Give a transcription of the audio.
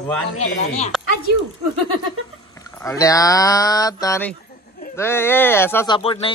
અલ્યા તારી તો એ એસા સપોર્ટ નહીં.